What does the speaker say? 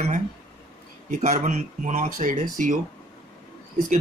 है, ये carbon monoxide है CO। इसके।